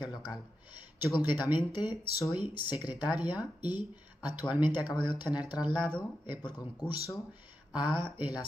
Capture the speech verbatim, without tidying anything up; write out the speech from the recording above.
Local. Yo concretamente soy secretaria y actualmente acabo de obtener traslado eh, por concurso a eh, la